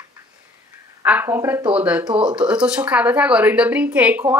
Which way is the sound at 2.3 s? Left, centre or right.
Centre.